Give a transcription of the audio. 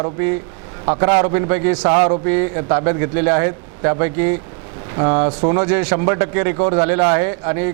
11 आरोपींपैकी 6 आरोपी ताब्यात घेतलेले आहेत. त्यापैकी सोनं जे 100% रिकवर झालेलं आहे आणि.